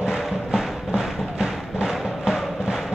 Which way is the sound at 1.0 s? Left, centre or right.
Centre.